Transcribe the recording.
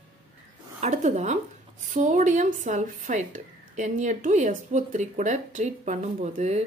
அடுத்ததாக sodium sulphite Na2SO3 கூட treat பண்ணும்போது.